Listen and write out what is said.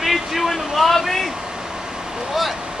Meet you in the lobby? For what?